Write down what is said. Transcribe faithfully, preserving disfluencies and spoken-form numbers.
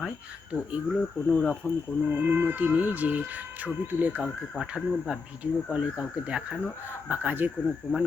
হয়। তো এগুলোর কোনো রকম কোনো অনুমতি নেই যে ছবি তুলে কাউকে পাঠানো বা ভিডিও কলে কাউকে দেখানো বা কাজের কোনো প্রমাণ।